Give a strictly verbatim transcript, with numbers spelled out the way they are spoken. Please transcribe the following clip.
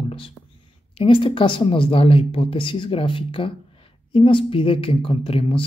En este caso nos da la hipótesis gráfica y nos pide que encontremos.